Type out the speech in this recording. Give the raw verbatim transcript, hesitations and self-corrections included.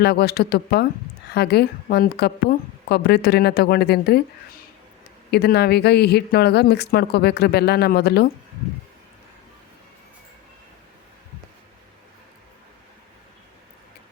ಆಗುವಷ್ಟು ತುಪ್ಪ, ಹಾಗೆ ಒಂದು ಕಪ್ಪು ಕೊಬ್ಬರಿ ತುರಿನ ತೊಗೊಂಡಿದ್ದೀನಿ ರೀ. ಇದು ನಾವೀಗ ಈ ಹಿಟ್ಟಿನೊಳಗೆ ಮಿಕ್ಸ್ ಮಾಡ್ಕೋಬೇಕ್ರಿ ಬೆಲ್ಲನ ಮೊದಲು.